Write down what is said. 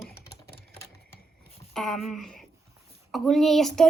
Ogólnie jest to